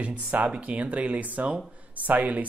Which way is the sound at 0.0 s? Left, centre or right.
Right.